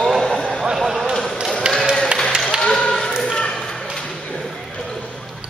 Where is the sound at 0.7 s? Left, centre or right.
Centre.